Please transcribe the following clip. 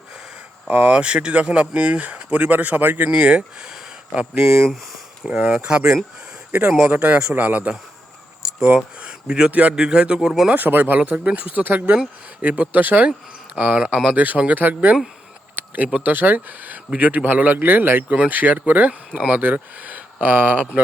সেটি যখন আপনি পরিবারের সবাইকে নিয়ে আপনি খাবেন, এটার মজাটাই আসলে আলাদা। তো ভিডিওটি আর দীর্ঘায়িত করব না। সবাই ভালো থাকবেন, সুস্থ থাকবেন এই প্রত্যাশায়, আর আমাদের সঙ্গে থাকবেন এই প্রত্যাশায়। ভিডিওটি ভালো লাগলে like, comment, share করে আমাদের আপনার।